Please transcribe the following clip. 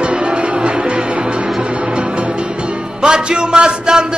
But you must understand.